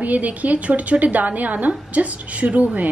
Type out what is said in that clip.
ये देखिए छोटे छोटे दाने आना जस्ट शुरू हुए।